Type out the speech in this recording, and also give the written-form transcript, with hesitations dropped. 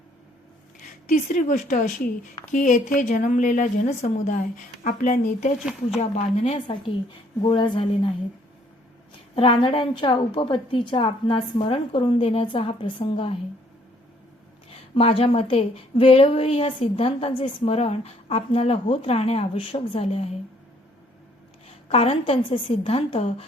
तिसरी गोष्ट अशी की येथे जन्मलेला जनसमुदाय आपल्या नेत्याची पूजा बांधण्यासाठी गोळा झाले नाहीत. रानड्यांच्या उपपत्तीचा आपणास स्मरण करून देण्याचा हा प्रसंग आहे. माझ्या मते वेळोवेळी ह्या सिद्धांतांचे स्मरण आपणाला होत राहणे आवश्यक झाले आहे, कारण त्यांचे सिद्धांत.